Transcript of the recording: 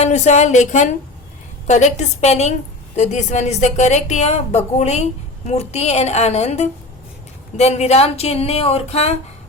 अनुसार लेखन, correct spelling, तो this one is the correct here, Bakuli, Murthy and Anand. Then વિરામ ચિહ્ને ઓળખા.